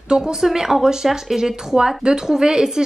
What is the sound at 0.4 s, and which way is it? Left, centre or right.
Speech, centre.